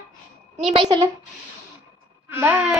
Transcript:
நீ பை சொல்லு. பாய்.